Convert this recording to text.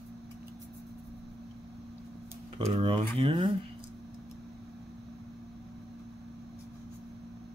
Put her on here.